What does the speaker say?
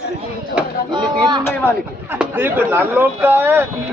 ఇన్ని తీర్లున్నాయి వానికి. నీకు నల్లొంకాయ.